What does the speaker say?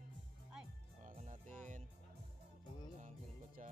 Ay. Hawakan natin. Ang kutsara.